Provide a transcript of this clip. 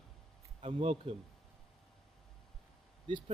And welcome. This